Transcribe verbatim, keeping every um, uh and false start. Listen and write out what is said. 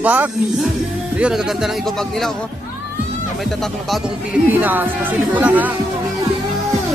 Bag. Ayun, nagaganda ng eco bag nila, oh. May tatak na bagong Pilipinas. Pasilip ko lang, ha.